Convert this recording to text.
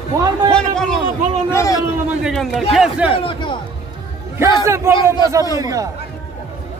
Borma yana polvon, polvonlar olaman deganlar. Kelsin. Kelsin polvon bo'lsa bu yerga.